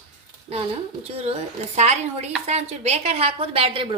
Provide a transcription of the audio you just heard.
ನಾನು ಒಂಚೂರು ಸಾರಿನ ಹುಡಿ ಸಹ ಒಂಚೂರು ಬೇಕಾದ್ರೆ ಹಾಕೋದು, ಬ್ಯಾಡ್ರೆ ಬಿಡು.